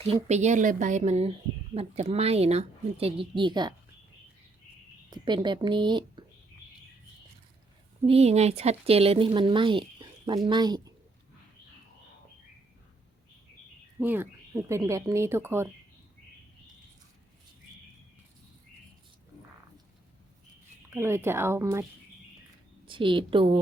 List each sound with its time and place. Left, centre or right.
0.0 s speech: right
5.1 s speech: centre
8.0 s speech: right
14.0 s speech: centre
20.9 s speech: centre
22.9 s speech: centre